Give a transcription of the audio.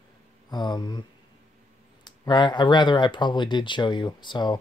I probably did show you. So.